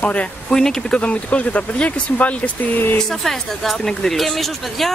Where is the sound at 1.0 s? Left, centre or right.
Left.